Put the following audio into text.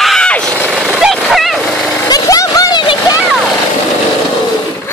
They crashed! The kill, buddy, the kill!